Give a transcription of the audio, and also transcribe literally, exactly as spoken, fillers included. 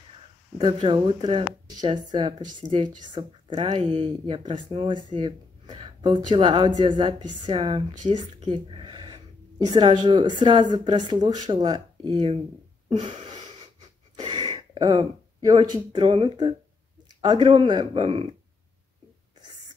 Доброе утро. Сейчас почти девять часов утра, и я проснулась и получила аудиозапись чистки. И сразу, сразу прослушала, и я очень тронута. Огромное вам.